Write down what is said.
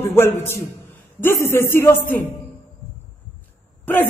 Be well with you. This is a serious thing. President.